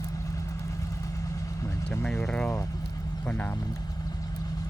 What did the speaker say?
เหมือนจะไม่รอด เพราะน้ำมัน